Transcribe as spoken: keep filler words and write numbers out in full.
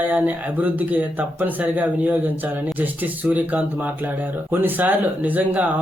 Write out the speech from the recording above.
అభివృద్ధికి తప్పనిసరిగా వినియోగించాలని జస్టిస్ సూర్యకాంత్ మాట్లాడారు. కొన్నిసార్లు నిజంగా.